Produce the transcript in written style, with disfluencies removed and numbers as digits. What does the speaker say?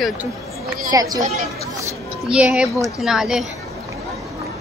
Statue. ये है भोजनालय।